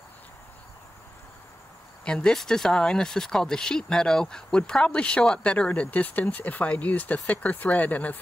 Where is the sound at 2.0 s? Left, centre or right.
Centre.